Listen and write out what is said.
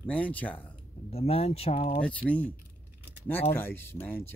Man-child. The man-child. That's me. Not Christ, man-child.